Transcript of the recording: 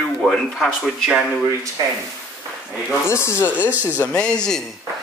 1, password January 10. There you go. This is amazing.